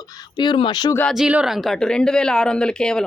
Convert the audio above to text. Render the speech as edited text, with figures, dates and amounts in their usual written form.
Pure మషుగాజీలో రంకాటు, 2600 కేవలం.